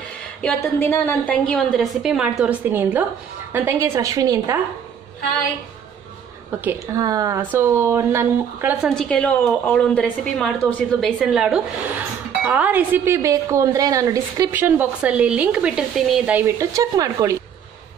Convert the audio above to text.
ಇವತ್ತೊಂದು ದಿನ ನನ್ನ ತಂಗಿ ಒಂದು ರೆಸಿಪಿ ಮಾಡಿ ತೋರಿಸ್ತೀನಿ ಅಂದ್ಲು. ನನ್ನ ತಂಗಿ ಹೆಸರು ಅಶ್ವಿನಿ ಅಂತ. ಹಾಯ್. ಓಕೆ, ಹಾಂ, ಸೊ ನಾನು ಕಳೆದ ಸಂಚಿಕೆಯಲ್ಲೂ ಅವಳೊಂದು ರೆಸಿಪಿ ಮಾಡಿ ತೋರಿಸಿದ್ಲು, ಬೇಸನ್ ಲಾಡು. ಆ ರೆಸಿಪಿ ಬೇಕು ಅಂದರೆ ನಾನು ಡಿಸ್ಕ್ರಿಪ್ಷನ್ ಬಾಕ್ಸಲ್ಲಿ ಲಿಂಕ್ ಬಿಟ್ಟಿರ್ತೀನಿ, ದಯವಿಟ್ಟು ಚೆಕ್ ಮಾಡ್ಕೊಳ್ಳಿ.